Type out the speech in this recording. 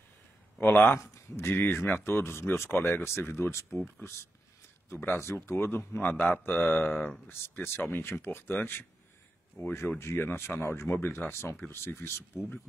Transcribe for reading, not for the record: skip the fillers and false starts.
Olá, dirijo-me a todos os meus colegas servidores públicos do Brasil todo, numa data especialmente importante. Hoje é o Dia Nacional de Mobilização pelo Serviço Público.